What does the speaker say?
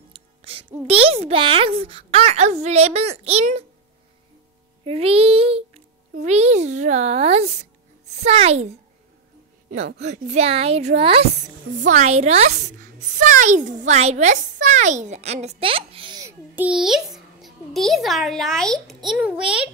These bags are available in virus size. No, virus size, virus size. Understand? These are light in weight.